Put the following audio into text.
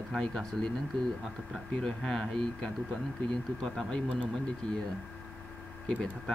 ថ្លៃហ្គាសូលីនហ្នឹងគឺអស់ទឹកប្រាក់250ហើយការទូទាត់ហ្នឹងគឺយើងទូទាត់តាមអីមុននឹងមិញដូចជាគេប្រាប់ថា។